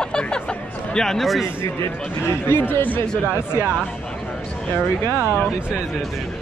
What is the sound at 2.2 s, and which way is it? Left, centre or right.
Speech, left.